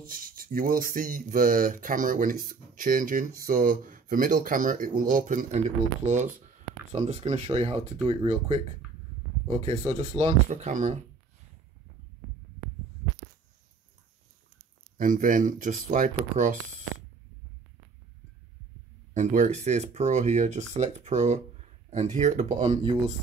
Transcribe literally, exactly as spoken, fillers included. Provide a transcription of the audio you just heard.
You will see the camera when it's changing. So the middle camera, it will open and it will close. So I'm just gonna show you how to do it real quick. Okay, so just launch the camera and then just swipe across, and where it says Pro here, just select Pro, and here at the bottom you will